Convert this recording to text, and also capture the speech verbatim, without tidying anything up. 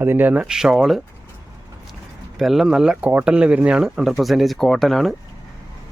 അതിന്റെ തന്നെ ഷോള്. ഇപ്പം എല്ലാം നല്ല കോട്ടണിൽ വരുന്നതാണ്. Hundred percentage cotton ആണ്.